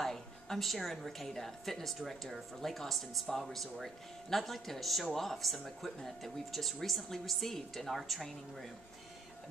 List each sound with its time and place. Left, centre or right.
0.0 s a woman's voice: centre